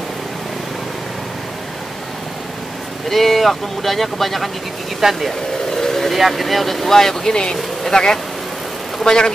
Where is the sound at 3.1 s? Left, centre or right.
Centre.